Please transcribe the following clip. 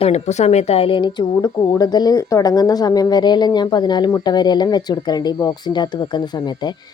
തണുപ്പ് സമയത്തായാലും ഇനി ചൂട് കൂടുതൽ തുടങ്ങുന്ന സമയം വരെയെല്ലാം ഞാൻ 14 മുട്ട വരെയെല്ലാം വെച്ച് കൊടുക്കലുണ്ട് ഈ ബോക്സിന്റെ അകത്ത് വെക്കുന്ന സമയത്തെ.